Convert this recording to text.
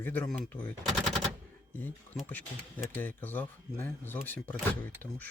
Відремонтують. І кнопочки, як я і казав, не зовсім працюють, тому що.